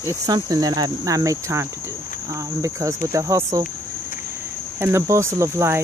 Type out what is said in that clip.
It's something that I make time to do because with the hustle and the bustle of life,